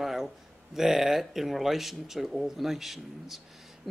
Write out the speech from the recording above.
there in relation to all the nations.